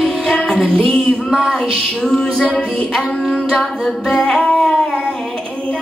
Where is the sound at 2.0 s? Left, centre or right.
Centre.